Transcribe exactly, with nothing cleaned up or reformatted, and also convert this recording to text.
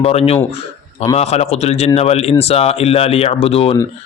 പറഞ്ഞു, വമാ ഖലഖത്തുൽ ജിന്ന വൽ ഇൻസ ഇല്ലാ ലിയഅ്ബുദൂൻ.